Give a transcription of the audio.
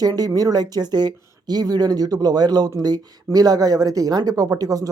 చేయండి. మీరు లైక్ చేస్తే ఈ వీడియో అనేది యూట్యూబ్లో వైరల్ అవుతుంది. మీలాగా ఎవరైతే ఇలాంటి ప్రాపర్టీ కోసం.